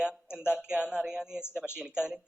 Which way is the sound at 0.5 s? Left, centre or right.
Centre.